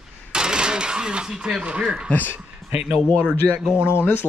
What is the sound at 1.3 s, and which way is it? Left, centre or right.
Speech, centre.